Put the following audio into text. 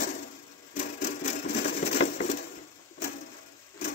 (no speech)